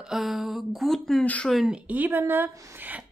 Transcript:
guten, schönen Ebene.